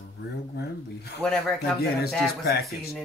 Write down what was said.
Real ground beef. Whatever it comes in a bag Again, it's just with some packaged. seasoning.